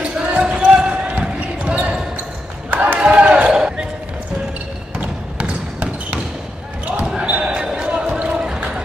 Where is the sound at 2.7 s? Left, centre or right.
Right.